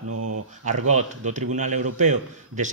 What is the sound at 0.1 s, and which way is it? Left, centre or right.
Mantra, right.